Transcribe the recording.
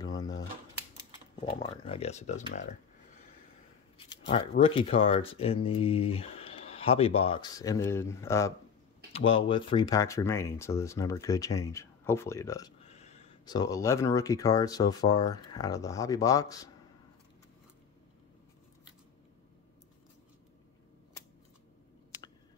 On the Walmart. I guess it doesn't matter. All right, rookie cards in the hobby box ended up, well, with 3 packs remaining, so this number could change. Hopefully it does. So 11 rookie cards so far out of the hobby box.